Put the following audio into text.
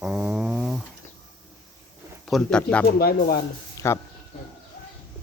อ๋อ พ่นตัดดำ ที่พ่นไว้เมื่อวาน ครับ